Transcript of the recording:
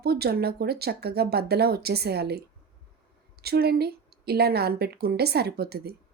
జొన్న కూడా చక్కగా బద్దలా వచ్చేసేయాలి. చూడండి, ఇలా నానబెట్టుకుంటే సరిపోతుంది.